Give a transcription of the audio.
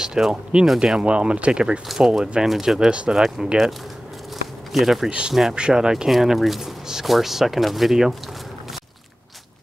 Still, you know damn well I'm going to take every full advantage of this that I can get. Get every snapshot I can, every square second of video.